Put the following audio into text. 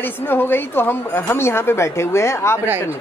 इसमें हो गई तो हम यहाँ पे बैठे हुए हैं, आप रिटर्न।